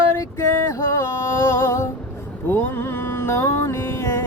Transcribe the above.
কেহ পুণ্য নিয়ে।